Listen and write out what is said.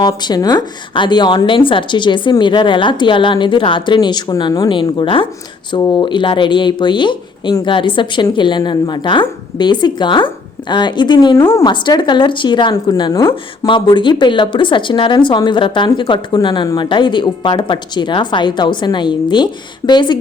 Option. అది online search చేసి mirror ఎలా తీయాలా అనేది రాత్రి నేర్చుకున్నాను నేను కూడా. సో ఇలా రెడీ అయిపోయి ఇంకా రిసెప్షన్కి వెళ్ళాను అనమాట. బేసిక్గా ఇది నేను మస్టర్డ్ కలర్ చీర అనుకున్నాను. మా బుడిగి పెళ్ళప్పుడు సత్యనారాయణ స్వామి వ్రతానికి కట్టుకున్నాను అనమాట. ఇది ఉప్పాడ పట్టు చీర, 5000 అయ్యింది. బేసిక్.